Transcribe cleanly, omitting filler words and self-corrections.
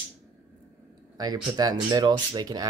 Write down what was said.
I can put that in the middle so they can